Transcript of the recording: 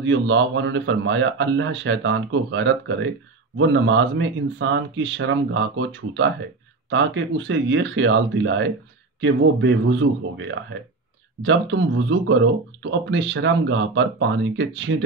रज़ियल्लाहु अन्हु ने फरमाया, अल्लाह शैतान को गैरत करे, वो नमाज में इंसान की शर्मगाह को छूता है ताकि उसे ये ख्याल दिलाए कि वो बेवुज़ू हो गया है। जब तुम वुज़ू करो तो अपनी शर्मगाह पर पानी के छींटे।